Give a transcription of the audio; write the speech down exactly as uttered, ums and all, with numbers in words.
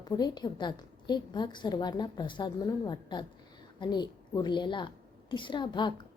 पुढे ठेवतात. एक भाग सर्वांना प्रसाद म्हणून वाटतात आणि उरलेला तिसरा भाग.